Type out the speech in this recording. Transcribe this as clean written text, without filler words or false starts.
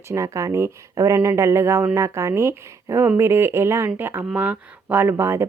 వచ్చినా కానీ, ఎవరైనా డల్గా ఉన్నా కానీ, మీరు ఎలా అంటే అమ్మ వాళ్ళు బాధ.